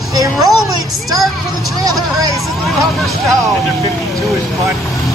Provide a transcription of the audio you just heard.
A rolling start for the trailer race at the Humberstone. And the 52 is fun.